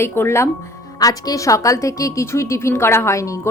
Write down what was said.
করলাম। আজকে সকাল থেকে কিছুই টিফিন করা হয়নি।